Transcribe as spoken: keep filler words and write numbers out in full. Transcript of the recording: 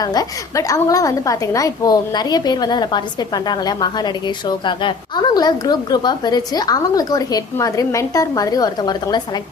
But அவங்களாம் வந்து பார்த்தீங்கன்னா இப்போ நிறைய பேர் வந்து அதில் பார்ட்டிசிபேட் பண்ணுறாங்க இல்லையா மகாநடிகை ஷோக்காக. அவங்கள குரூப் குரூப்பாக பிரித்து அவங்களுக்கு ஒரு ஹெட் மாதிரி, மென்டார் மாதிரி ஒருத்தவங்க ஒருத்தவங்கள செலக்ட்.